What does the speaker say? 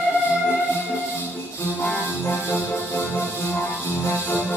(no speech)